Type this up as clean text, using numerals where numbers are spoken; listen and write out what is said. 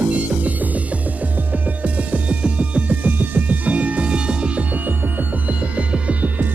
(no speech)